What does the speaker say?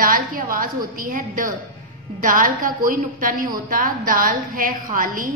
दाल की आवाज़ होती है the. दाल का कोई नुक्ता नहीं होता, दाल है खाली।